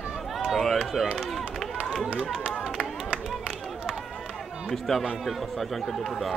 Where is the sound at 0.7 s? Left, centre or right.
Centre.